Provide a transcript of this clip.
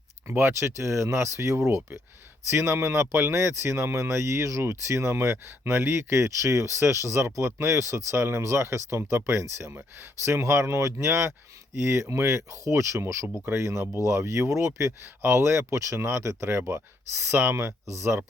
Бачить нас в Європі? Цінами на пальне, цінами на їжу, цінами на ліки чи все ж зарплатнею, соціальним захистом та пенсіями? Всім гарного дня, і ми хочемо, щоб Україна була в Європі, але починати треба саме з зарплатні.